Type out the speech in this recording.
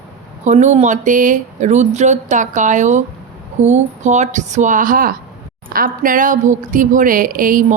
হনুমতে রুদ্রতাকায় হু ফট স্বাহা। আপনারা ভক্তি ভরে এই।